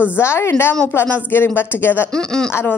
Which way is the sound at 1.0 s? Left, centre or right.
Left.